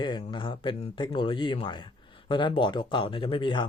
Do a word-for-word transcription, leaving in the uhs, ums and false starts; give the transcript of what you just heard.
เองนะฮะเป็นเทคโนโลยีใหม่ เพราะฉะนั้นบอร์ดเก่าๆเนี่ยจะไม่มีทาง